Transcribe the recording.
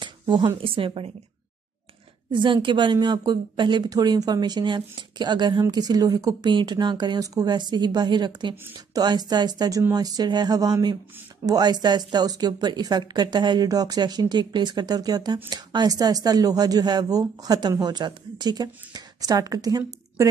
वो हम इसमें पढ़ेंगे। जंग के बारे में आपको पहले भी थोड़ी इन्फॉर्मेशन है कि अगर हम किसी लोहे को पेंट ना करें, उसको वैसे ही बाहर रखते हैं, तो आहिस्ता आहिस्ता जो मॉइस्चर है हवा में वो आहिस्ता आहिस्ता उसके ऊपर इफेक्ट करता है, redox reaction take place करता है और क्या होता है, आहिस्ता आहिस्ता लोहा जो है वो ख़त्म हो जाता है। ठीक है, स्टार्ट करते हैं।